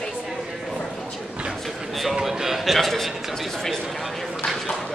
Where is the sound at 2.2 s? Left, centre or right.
Centre.